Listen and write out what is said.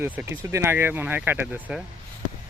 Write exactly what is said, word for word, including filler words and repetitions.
দিয়েছে, কিছুদিন আগে মনে হয় কাটে দিয়েছে।